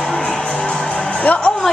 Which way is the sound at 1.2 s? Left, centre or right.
Left.